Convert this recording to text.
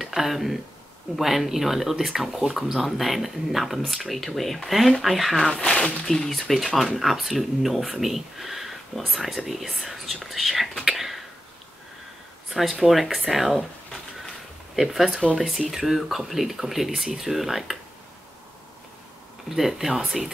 When, you know, a little discount code comes on, then nab them straight away. Then I have these, which are an absolute no for me. What size are these? Let's double check. Size 4XL. They, first of all, they see through, completely, completely see through, like they are see-through.